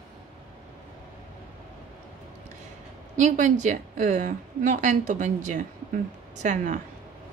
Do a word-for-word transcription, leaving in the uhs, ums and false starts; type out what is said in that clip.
Niech będzie, no N to będzie cena.